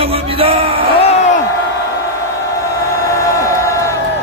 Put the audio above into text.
합니다.